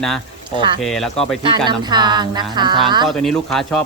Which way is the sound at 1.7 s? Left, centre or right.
Centre.